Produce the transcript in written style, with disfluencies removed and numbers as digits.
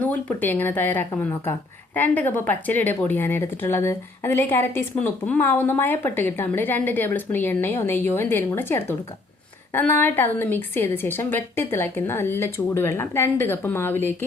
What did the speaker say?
നൂൽപുട്ട് എങ്ങനെ തയ്യാറാക്കാമെന്ന് നോക്കാം. 2 കപ്പ് പച്ചരിയുടെ പൊടിയാണ് എടുത്തിട്ടുള്ളത്. അതിലേക്ക് 1/2 ടീസ്പൂൺ ഉപ്പും മാവൊന്ന് മയപ്പെട്ട് കിട്ടാൻ വേണ്ടി 2 ടേബിൾ സ്പൂൺ എണ്ണയോ നെയ്യോ എന്തെങ്കിലും കൂടെ ചേർത്ത് കൊടുക്കുക. നന്നായിട്ട് അതൊന്ന് മിക്സ് ചെയ്ത ശേഷം വെട്ടി തിളയ്ക്കുന്ന നല്ല ചൂടുവെള്ളം 2 കപ്പ് മാവിലേക്ക്